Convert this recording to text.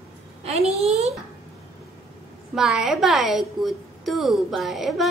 Any bye bye Kuttu, bye bye.